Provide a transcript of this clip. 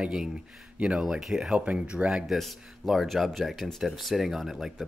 You know, like helping drag this large object instead of sitting on it like the